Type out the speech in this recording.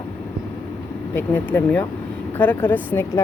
Pek netlemiyor. Kara kara sinekler.